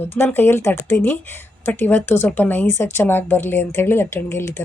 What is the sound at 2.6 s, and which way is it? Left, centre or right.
Speech, left.